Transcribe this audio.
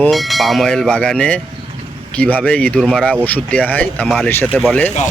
Palm oil বাগানে কিভাবে ইঁদুর মারা ওষুধ দেওয়া হয় তা মালের সাথে বলে।